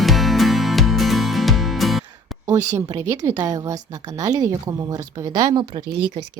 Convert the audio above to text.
Усім привіт! Вітаю вас на каналі, в якому ми розповідаємо про лікарські